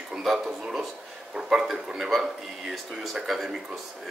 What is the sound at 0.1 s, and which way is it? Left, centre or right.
Speech, centre.